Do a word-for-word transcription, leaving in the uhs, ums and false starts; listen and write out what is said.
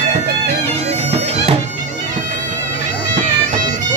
(no speech)